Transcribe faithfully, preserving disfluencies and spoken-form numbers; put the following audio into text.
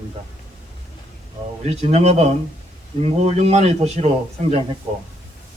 어, 우리 진영읍은 인구 육만의 도시로 성장했고.